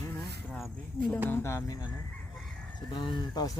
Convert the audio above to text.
Ayun oh, grabe. Sobrang daming ano. Sobrang taas.